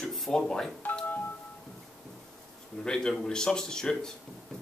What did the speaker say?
For y. So we're going to write down, we're going to substitute.